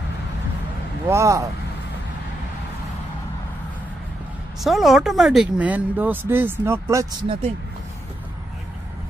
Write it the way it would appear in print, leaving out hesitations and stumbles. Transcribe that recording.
Wow. It's all automatic, man. Those days, no clutch, nothing.